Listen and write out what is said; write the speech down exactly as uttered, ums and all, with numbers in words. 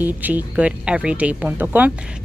G good everyday punto com.